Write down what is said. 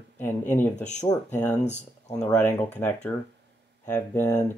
And any of the short pins on the right angle connector have been